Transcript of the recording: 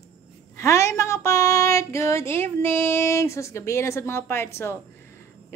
Hi mga part! Good evening! Sus, gabi na sad mga part. So,